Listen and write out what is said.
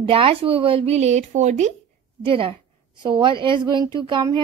Dash we will be late for the dinner. So what is going to come here?